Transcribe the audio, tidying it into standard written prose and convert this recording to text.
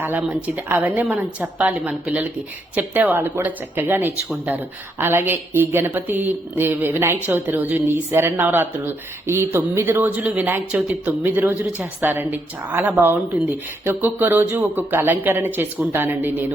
చాలా మంచిది. అవన్నీ మనం చెప్పాలి మన పిల్లలకి, చెప్తే వాళ్ళు కూడా చక్కగా నేర్చుకుంటారు. అలాగే ఈ గణపతి వినాయక చవితి రోజు, ఈ శరన్నవరాత్రులు ఈ 9 రోజులు వినాయక చవితి 9 రోజులు చేస్తారండి. చాలా బాగుంటుంది. ఒక్కొక్క రోజు ఒక్కొక్క అలంకరణ చేసుకుంటానండి నేను.